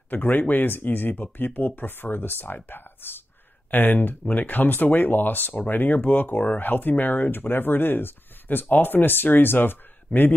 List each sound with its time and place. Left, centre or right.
0.1 s speech: left